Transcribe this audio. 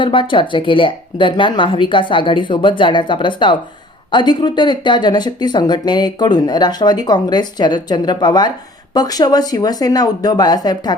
संदर्भात चर्चा केली आहे. दरम्यान, महाविकास आघाडीसोबत जाण्याचा प्रस्ताव अधिकृतरित्या जनशक्ती संघटनेकडून राष्ट्रवादी काँग्रेस शरदचंद्र पवार पक्ष व शिवसेना उद्धव बाळासाहेब ठाकरे.